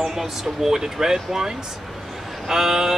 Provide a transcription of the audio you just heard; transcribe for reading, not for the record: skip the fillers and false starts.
Most awarded red wines.